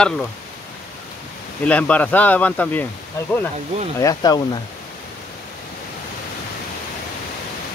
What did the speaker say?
Carlos. Y las embarazadas van también. Algunas. Algunas. Allá está una.